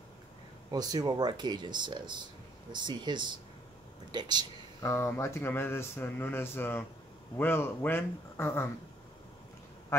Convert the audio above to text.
We'll see what Rock Cajun says. Let's see his prediction. I think Amanda Nunes will win. I